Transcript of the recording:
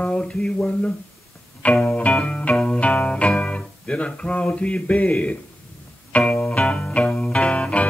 Crawl to your window. Then I crawl to your bed.